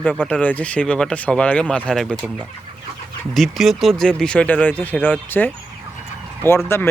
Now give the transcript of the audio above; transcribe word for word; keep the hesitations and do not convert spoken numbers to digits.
ব্যাপারটা রয়েছে সেই ব্যাপারটা সবার আগে মাথায় রাখবে তোমরা। দ্বিতীয়ত যে বিষয়টা রয়েছে সেটা হচ্ছে পর্দা।